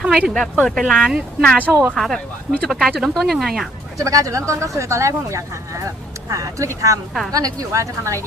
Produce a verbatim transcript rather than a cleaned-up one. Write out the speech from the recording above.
ทำไมถึงแบบเปิดเป็นร้านนาโชคะแบบมีจุดประกายจุดเริ่มต้นยังไงอะ จุดประกายจุดเริ่มต้นก็คือตอนแรกพวกหนูอยากหาแบบหาธุรกิจทำ ค่ะ ก็นึกอยู่ว่าจะทำอะไร